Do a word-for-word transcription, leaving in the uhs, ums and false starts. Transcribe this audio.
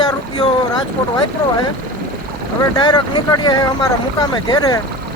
રૂપિયો રાજકોટ વાપરો હે. હવે ડાયરેક્ટ નીકળીએ હે અમારા મુકામે ઘેરે.